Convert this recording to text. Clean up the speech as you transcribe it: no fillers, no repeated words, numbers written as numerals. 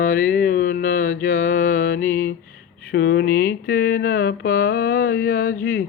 না জানি, শুনিতে না পাই আজি।